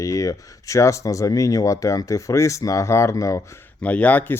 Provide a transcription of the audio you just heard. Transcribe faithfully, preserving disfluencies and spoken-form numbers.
І вчасно замінювати антифриз на гарну, на якісну.